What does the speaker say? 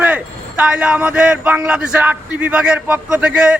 তাইলে আমাদের বাংলাদেশের ৮টি বিভাগের পক্ষ থেকে।